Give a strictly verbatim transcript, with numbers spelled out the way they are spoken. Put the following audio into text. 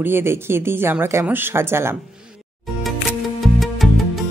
ঘুরিয়ে দেখিয়ে দিই যে আমরা কেমন সাজালাম।